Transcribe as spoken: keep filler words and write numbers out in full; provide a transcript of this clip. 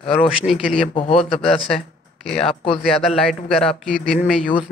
रोशनी के लिए बहुत ज़बरदस्त है कि आपको ज़्यादा लाइट वगैरह आपकी दिन में यूज़।